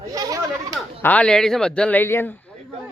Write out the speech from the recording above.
હા, લેડીઝ બધાને લઈ લઈએ ને.